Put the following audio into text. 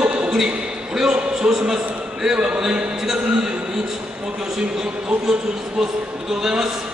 送り、これを称します。令和5年1月22日、東京新聞、東京中日スポーツ、おめでとうございます。